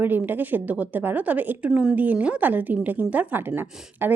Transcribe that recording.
ডিমটাকে সেদ্ধ করতে পারো, তবে একটু নুন দিয়ে নিও, তাহলে ডিমটা কিন্তু আর ফাটে না। আর।